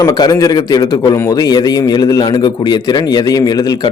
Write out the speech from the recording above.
நம்ம கருஞ்சீரகத்தை எடுத்துக்கொள்ளும் போது எதையும் எளிதில் அணுகக்கூடிய திறன், எதையும் எளிதில்